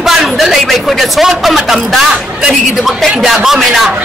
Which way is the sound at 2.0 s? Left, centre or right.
Centre.